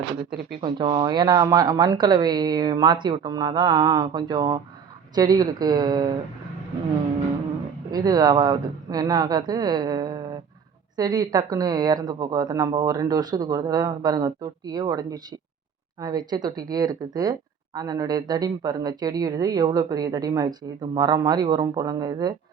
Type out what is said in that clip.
இருக்குது திருப்பி கொஞ்சம். ஏன்னா மண்கலவை மாற்றி விட்டோம்னா தான் கொஞ்சம் செடிகளுக்கு இது ஆகாது, என்ன ஆகாது, செடி டக்குன்னு இறந்து போகாது. நம்ம ஒரு 2 வருஷத்துக்கு ஒரு தடவை பாருங்கள், தொட்டியே உடஞ்சிச்சு. ஆனால் வச்ச தொட்டிலேயே இருக்குது. அதனுடைய தடிம் பாருங்கள், செடியோடது எவ்வளோ பெரிய தடிமாயிடுச்சு. இது மரம் மாதிரி வரும் போலங்க இது.